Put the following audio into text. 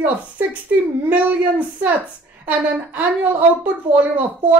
Of 60 million sets and an annual output volume of 4.